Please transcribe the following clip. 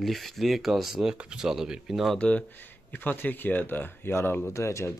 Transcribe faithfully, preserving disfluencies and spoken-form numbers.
Liftli, qazlı, kupçalı bir binadır. İpotekaya da yararlıdır. Əgər